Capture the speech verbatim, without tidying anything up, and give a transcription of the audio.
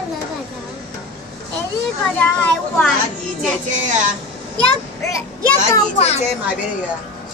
女朋友，你呢個就係阿環姨姐姐啊，一一個阿姨環。姐姐買俾你嘅。